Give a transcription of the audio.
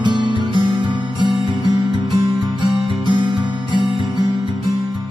(no speech)